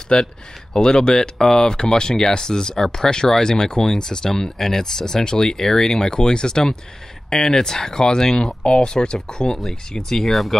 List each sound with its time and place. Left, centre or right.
0.1 s speech: left
9.6 s speech: centre
10.3 s speech: centre